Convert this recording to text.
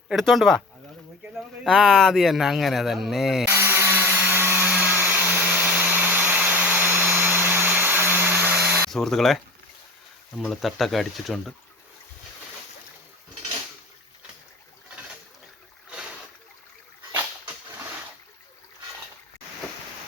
എടുത്തോണ്ട് വാ. ആ, അത് തന്നെ, അങ്ങനെ തന്നെ. സുഹൃത്തുക്കളെ, നമ്മൾ തട്ടൊക്കെ അടിച്ചിട്ടുണ്ട്.